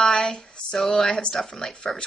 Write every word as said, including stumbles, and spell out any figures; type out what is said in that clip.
So I have stuff from like Forever